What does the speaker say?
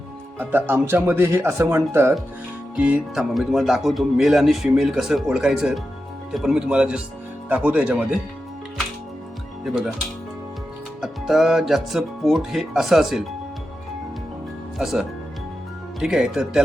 आता आमच्यामध्ये हे असं म्हणतात की, थांबा, मी तुम्हाला दाखवतो मेल आणि फिमेल कसं ओळखायचं ते पण मी तुम्हाला जस्ट दाखवतो याच्यामध्ये. हे बघा, आत्ता ज्याचं पोट हे असं असेल, असं, ठीक आहे, तर त्याला.